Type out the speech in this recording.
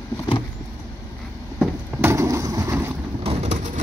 (no speech)